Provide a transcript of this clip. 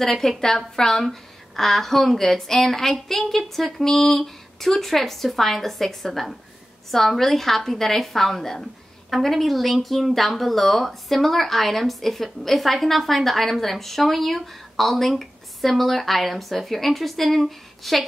That I picked up from HomeGoods, and I think it took me 2 trips to find the 6 of them. So I'm really happy that I found them. I'm going to be linking down below similar items. If I cannot find the items that I'm showing you, I'll link similar items. So if you're interested in checking